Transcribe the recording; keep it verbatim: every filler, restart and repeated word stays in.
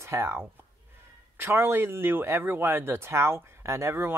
Town. Charlie knew everyone in the town and everyone.